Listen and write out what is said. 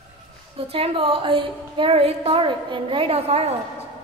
The temple is very historic and rather quiet.